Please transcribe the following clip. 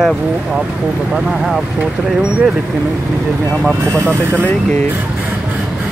वो आपको बताना है। आप सोच रहे होंगे, लेकिन इतनी देर में हम आपको बताते चले कि।